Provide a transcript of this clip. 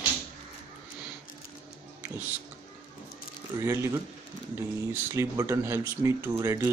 It's really good. The sleep button helps me to reduce